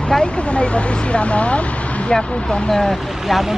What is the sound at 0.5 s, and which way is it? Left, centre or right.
Speech, left.